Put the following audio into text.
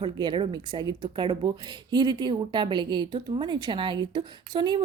ಹೋಳಿಗೆ ಎರಡು ಮಿಕ್ಸ್ ಆಗಿತ್ತು, ಕಡುಬು, ಈ ರೀತಿ ಊಟ ಬೆಳಗ್ಗೆ ಇತ್ತು. ತುಂಬಾ ಚೆನ್ನಾಗಿತ್ತು. ಸೊ ನೀವು.